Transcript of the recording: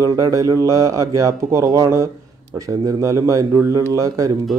ഇടയിലുള്ള ആ ഗ്യാപ്പ് കുറവാണ്. പക്ഷെ എന്നിരുന്നാലും അതിന്റെ ഉള്ളിലുള്ള കരിമ്പ്.